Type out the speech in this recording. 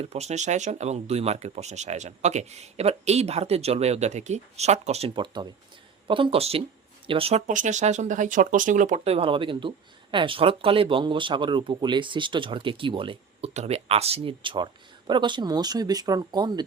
প্রশ্নের সাজেশন এবং 2 মার্কের প্রশ্নের সাজেশন। ওকে, এবার এই ভারতের জলবায়ু অধ্যায় থেকে শর্ট কোশ্চেন পড়তে হবে। প্রথম কোশ্চেন, এবার শর্ট প্রশ্নের সাজেশন দেখাই, শর্ট কোশ্চেনগুলো পড়তে হবে ভালোভাবে কিন্তু। হ্যাঁ, শরৎকালে বঙ্গোপসাগরের উপকূলে সৃষ্ট ঝড়কে কি বলে? উত্তর হবে আশ্বিনের ঝড়। পরে কোশ্চেন, মৌসুমী বিস্ফোরণ কোন